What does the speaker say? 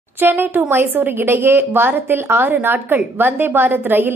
Chennai to Mysuru இடையே வாரத்தில் 6 நாட்கள் வந்தே பாரத் ரயில்.